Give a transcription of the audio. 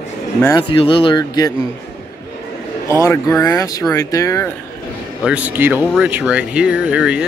Matthew Lillard getting autographs right there. There's Skeet Ulrich right here. There he